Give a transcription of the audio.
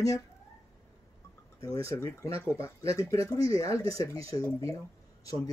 Te voy a servir una copa. La temperatura ideal de servicio de un vino son